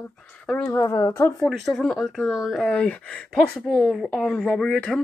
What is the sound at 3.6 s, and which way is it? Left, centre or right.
Speech, centre.